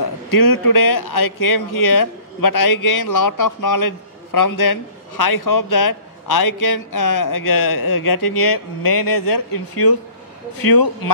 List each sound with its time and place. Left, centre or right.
0.3 s speech: left